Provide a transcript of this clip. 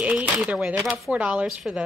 Either way, they're about $4 for those.